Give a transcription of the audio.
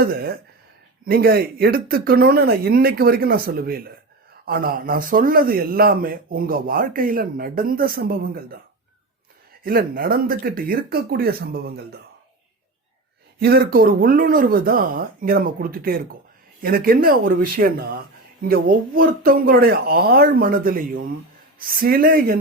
நீங்க எடுத்துக்கணும்னு நான் இன்னைக்கு வரைக்கும் நான் சொல்லவே இல்லை. ஆனா நான் சொன்னது எல்லாமே உங்க வாழ்க்கையில நடந்த சம்பவங்கள் தான், இல்ல நடந்துகிட்டு இருக்கக்கூடிய சம்பவங்கள் தான். இதற்கு ஒரு உள்ளுணர்வு தான் இங்க நம்ம கொடுத்துட்டே இருக்கோம். எனக்கு என்ன ஒரு விஷயம்னா, இங்க ஒவ்வொருத்தவங்களுடைய ஆழ் மனதிலையும் சில